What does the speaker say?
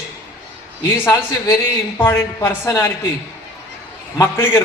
Is also very important personality. ಮಕ್ಕಳಿಗೆ.